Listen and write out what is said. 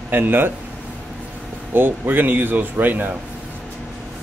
And nut? Well, we're going to use those right now.